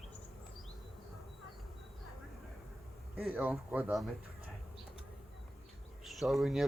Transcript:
I ją wkładamy tutaj. Pszczoły nie